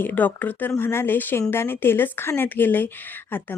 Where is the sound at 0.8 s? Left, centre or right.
Left.